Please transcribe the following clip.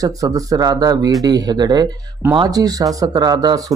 ಸದಸ್ಯರಾದ ವಿಡಿ ಹೆಗಡೆ, ಮಾಜಿ ಶಾಸಕರಾದ.